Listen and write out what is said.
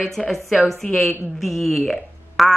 To associate the